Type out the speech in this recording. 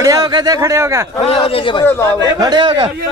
खड़े हो गए, खड़े हो गए, खड़े हो गए।